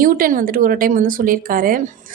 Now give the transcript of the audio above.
Newton வந்துட்டு ஒரு time வந்து சொல்லியிருக்காரு.